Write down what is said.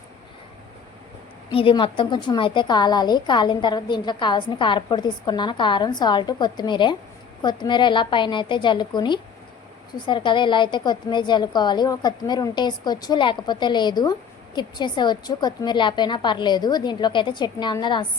ఇది మొత్తం కొంచెం అయితే కాలాలి. కాలిన తర్వాత దీంట్లో కావాల్సిన కారపొడి తీసుకున్నాను. కారం, సాల్ట్, కొత్తిమీర. ఇలా పైన అయితే జల్లుకుని చూసారు కదా, ఇలా అయితే కొత్తిమీర జల్లుకోవాలి. కొత్తిమీర ఉంటే వేసుకోవచ్చు, లేకపోతే లేదు, స్కిప్ చేసేవచ్చు. కొత్తిమీర లేకపోయినా పర్లేదు. దీంట్లోకి అయితే చట్నీ అన్నది.